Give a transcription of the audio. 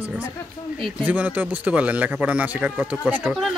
এইটাই। জীবনে তো বুঝতে পারলেন লেখাপড়া না শেখার কত কষ্ট। লেখাপড়া।